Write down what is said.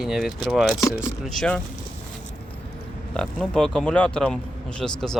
Відкривається з ключа. Так, ну, по акумуляторам вже сказав.